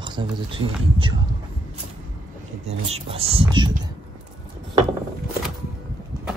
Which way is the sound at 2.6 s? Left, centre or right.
Centre.